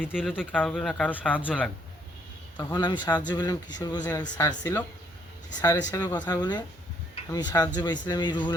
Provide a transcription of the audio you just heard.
দিতে হলে তো কারো না কারো সাহায্য লাগবে। তখন আমি সাহায্য পেলাম কিশোরগঞ্জের এক স্যার ছিল, স্যারের সাথে কথা বলে আমি সাহায্য পাইছিলাম এই রুহুল।